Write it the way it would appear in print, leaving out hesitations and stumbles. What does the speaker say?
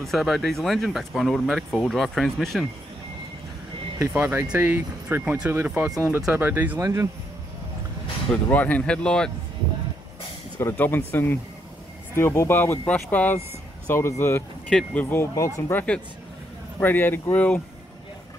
Turbo diesel engine backed by an automatic four-wheel drive transmission. P5AT 3.2 litre 5-cylinder turbo diesel engine with the right hand headlight. It's got a Dobinson steel bull bar with brush bars, sold as a kit with all bolts and brackets. Radiator grille.